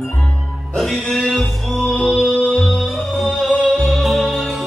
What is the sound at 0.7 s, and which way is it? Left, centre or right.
Music, centre.